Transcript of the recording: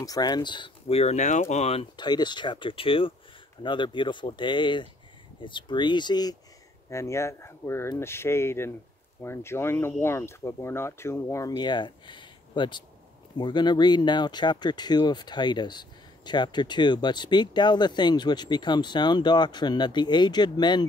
Friends, we are now on Titus chapter 2. Another beautiful day. It's breezy, and yet we're in the shade and we're enjoying the warmth, but we're not too warm yet. But we're going to read now chapter 2 of Titus. Chapter 2. But speak thou the things which become sound doctrine, that the aged men